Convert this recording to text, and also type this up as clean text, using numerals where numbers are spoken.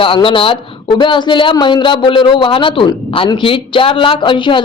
अंगणात उभ्या असलेल्या महिंद्रा बोलेरो वाहनातून आणखी 4,80,000.